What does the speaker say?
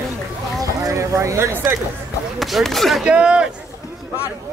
All right, that right 30 seconds. 30 seconds.